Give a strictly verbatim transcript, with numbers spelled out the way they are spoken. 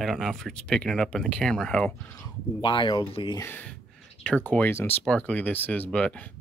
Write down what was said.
I don't know if it's picking it up in the camera how wildly turquoise and sparkly this is, but